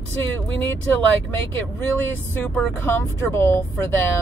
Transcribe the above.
We need to like make it really super comfortable for them.